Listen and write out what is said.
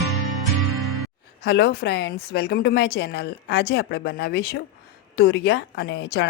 Hello friends, welcome to my channel. આજે આપણે બનાવીશું તુરિયા અને ચણા.